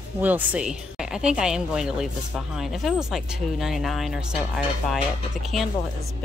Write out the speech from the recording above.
We'll see. I think I am going to leave this behind. If it was like $2.99 or so, I would buy it. But the candle has